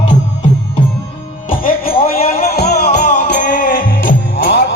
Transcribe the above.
એ કોયલ માગે.